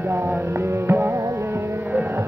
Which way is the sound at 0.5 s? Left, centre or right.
Right.